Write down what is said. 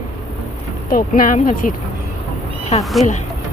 ตกน้ำคันสิหักด้วยล่ะ